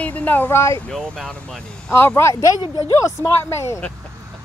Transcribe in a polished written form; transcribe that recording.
Need to know, right? No amount of money. All right. There you go. You're a smart man.